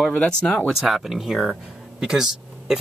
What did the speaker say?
However, that's not what's happening here, because if